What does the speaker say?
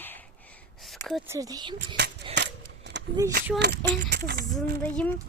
Scooter'dayım. Ve şu an en hızlındayım.